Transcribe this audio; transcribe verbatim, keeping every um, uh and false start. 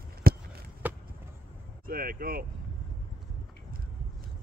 Set, go.